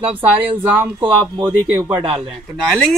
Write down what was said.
मतलब सारे इल्जाम को आप मोदी के ऊपर डाल रहे हैं। तो डालेंगे।